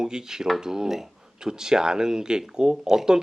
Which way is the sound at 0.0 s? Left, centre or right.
Right.